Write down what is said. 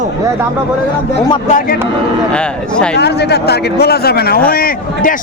দামটা বলে গেলাম। ওমার টার্গেট। হ্যাঁ, 60। তার যেটা টার্গেট বলা যাবে না, ওই।